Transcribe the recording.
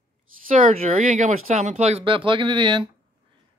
Serger, you ain't got much time. I'm plugging it in.